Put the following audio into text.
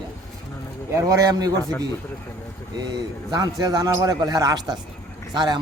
এরপরে এমনি করছে কি, এই জানছে, জানার পরে কলে হ্যাঁ আসতেছে স্যার।